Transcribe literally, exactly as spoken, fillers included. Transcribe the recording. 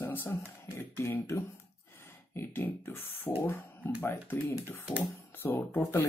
Eighty into eighty into four by three into four. So total.